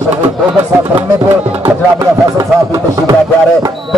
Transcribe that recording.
شبیر ڈوگر صاحب ترنمے پور، جناب میاں فیصل صاحب وی تشریف لے کے آ رہے۔